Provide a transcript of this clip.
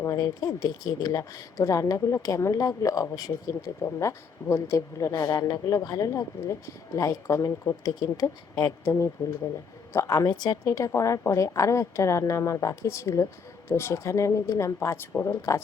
তোমাদেরকে দেখিয়ে দিলাম। তো রান্নাগুলো কেমন লাগলো অবশ্যই কিন্তু তোমরা বলতে ভুলো না। রান্নাগুলো ভালো লাগলে লাইক কমেন্ট করতে কিন্তু একদমই ভুলবে না। তো আমের চাটনিটা করার পরে আরও একটা রান্না আমার বাকি ছিল। তো সেখানে আমি দিলাম পাঁচফোড়ন, কাঁচা।